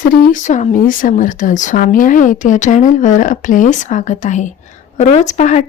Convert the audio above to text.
श्री स्वामी समर्थ. स्वामी आहेत या चॅनलवर आपले स्वागत आहे. रोज पहाटे.